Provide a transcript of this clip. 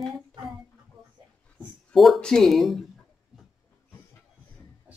Minus n equals 6. 14.